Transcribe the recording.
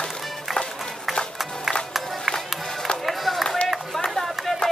Esto fue Banda.